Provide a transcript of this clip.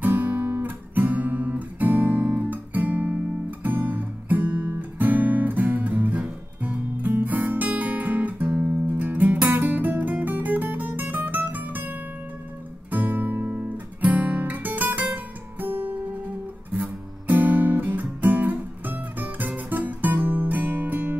(no speech)